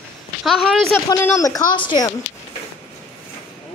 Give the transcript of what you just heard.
How hard is it putting on the costume?